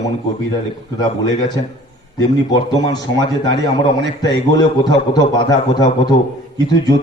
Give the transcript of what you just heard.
যেমন কবিরা লেখকরা বলে গেছেন, তেমনি বর্তমান সমাজে দাঁড়িয়ে আমরা অনেকটা এগোলেও কোথাও কোথাও বাধা, কোথাও কোথাও কিছু।